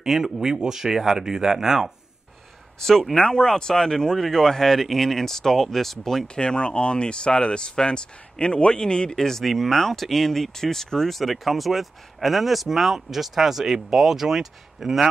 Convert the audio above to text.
And we will show you how to do that now. So now we're outside and we're going to go ahead and install this Blink camera on the side of this fence. And what you need is the mount and the two screws that it comes with. And then this mount just has a ball joint, and that